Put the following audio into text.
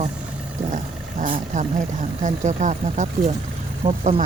จะ ทำให้ทางท่านเจ้าภาพนะคะเปลืองงบประมาณ